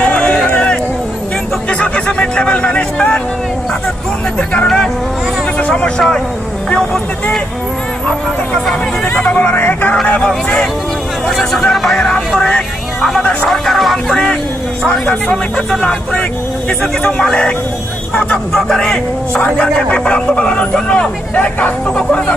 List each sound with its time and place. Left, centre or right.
0.0 s a sound: left
5.7 s speech: centre
9.1 s speech: left
11.2 s speech: centre
12.4 s vehicle: centre
13.2 s speech: left
13.5 s speech: centre
14.8 s a man's voice: centre
17.2 s a man's voice: centre